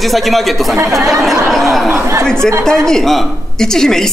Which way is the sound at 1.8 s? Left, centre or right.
Right.